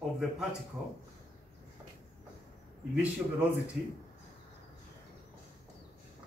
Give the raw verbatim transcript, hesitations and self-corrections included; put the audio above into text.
Of the particle, initial velocity.